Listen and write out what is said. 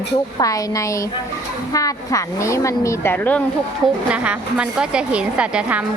ทุกข์ภายใน ธาตุขันธ์นี้มันมีแต่เรื่องทุกข์ๆนะคะ มันก็จะเห็นสัจธรรม